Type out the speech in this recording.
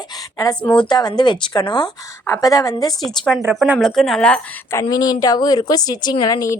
நல்லா ஸ்மூத்தாக வந்து வச்சுக்கணும். அப்போ தான் வந்து ஸ்டிச் பண்ணுறப்ப நம்மளுக்கு நல்லா கன்வீனியண்ட்டாகவும் இருக்கும், ஸ்டிச்சிங் நல்லா நீட்.